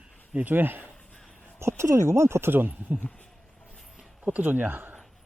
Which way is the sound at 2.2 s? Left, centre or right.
Right.